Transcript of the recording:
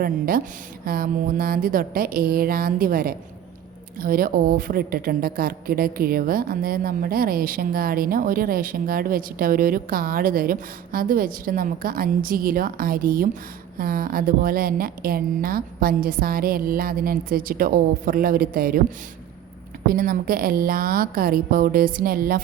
ഉണ്ട്. 3-ാം തീയതി തൊട്ട് 7-ാം തീയതി വരെ അവർ ഓഫർ ഇട്ടിട്ടുണ്ട്, കർക്കിടക കിഴിവ്. അന്നേരം നമ്മുടെ റേഷൻ കാർഡിന് ഒരു റേഷൻ കാർഡ് വെച്ചിട്ട് അവരൊരു കാർഡ് തരും. അത് വെച്ചിട്ട് നമുക്ക് 5 കിലോ അരിയും അതുപോലെ തന്നെ എണ്ണ, പഞ്ചസാര എല്ലാം അതിനനുസരിച്ചിട്ട് ഓഫറിൽ അവർ തരും. പിന്നെ നമുക്ക് എല്ലാ കറി പൗഡേഴ്സിനെല്ലാം.